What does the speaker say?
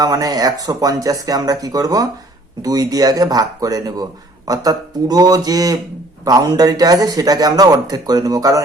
মানে 150কে আমরা কি করব, 2 দিয়ে আগে ভাগ করে নেব। অর্থাৎ পুরো যে বাউন্ডারিটা আছে সেটাকে আমরা অর্ধেক করে নেব, কারণ।